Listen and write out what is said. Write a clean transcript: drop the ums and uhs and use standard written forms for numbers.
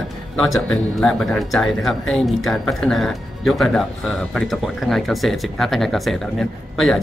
นอกจากเป็นแรงบันดาลใจนะครับให้มีการพัฒนายกระดับผลิตผลทางการเกษตรสินค้าทางการเกษตรแล้วเนี่ยก็อยาก